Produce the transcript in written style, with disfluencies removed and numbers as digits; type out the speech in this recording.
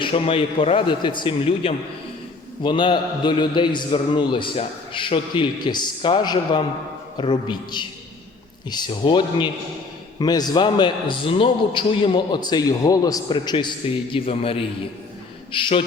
Що має порадити цим людям, вона до людей звернулася, що тільки скаже вам, робіть. І сьогодні ми з вами знову чуємо оцей голос Пречистої Діви Марії, що